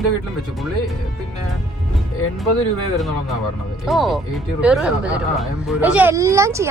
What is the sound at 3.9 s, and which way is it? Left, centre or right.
A child's voice, centre.